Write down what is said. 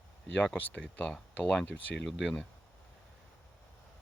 Якостей та талантів цієї людини.